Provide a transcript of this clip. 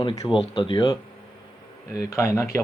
12 voltta diyor kaynak.